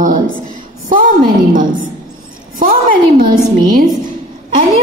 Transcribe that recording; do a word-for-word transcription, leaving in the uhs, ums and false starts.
Farm animals. Farm animals means animals.